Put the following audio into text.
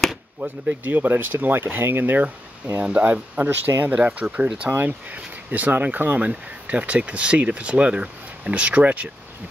Wasn't a big deal, but I just didn't like it hanging there. And I understand that after a period of time, it's not uncommon to have to take the seat, if it's leather, and to stretch it.